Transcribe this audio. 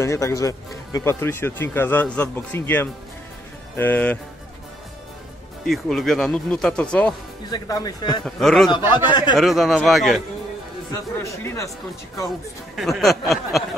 Nie, także wypatrujcie odcinka z unboxingiem. Ich ulubiona nuta to co? I żegnamy się. Ruda na wagę. Ruda na wagę. Za roślina z kącika ust.